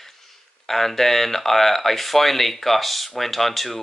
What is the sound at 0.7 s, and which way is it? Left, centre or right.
Speech, centre.